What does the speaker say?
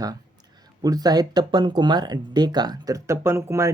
पुढचा आहे तपन कुमार डेका. तर तपन कुमार.